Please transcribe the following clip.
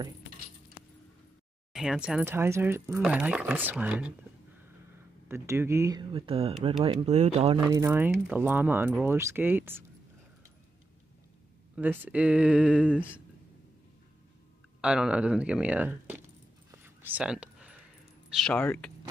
Hand sanitizers. Ooh, I like this one. The Doogie with the red, white, and blue, $1.99. The llama on roller skates. This is, I don't know, it doesn't give me a scent. Shark.